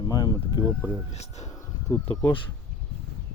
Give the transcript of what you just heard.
Маємо такий приріст. Тут також.